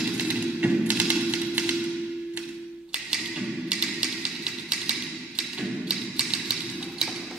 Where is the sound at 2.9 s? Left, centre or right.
Centre.